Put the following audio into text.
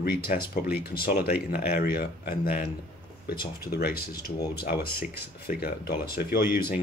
Retest, probably consolidate in that area, and then it's off to the races towards our six-figure dollar. So if you're using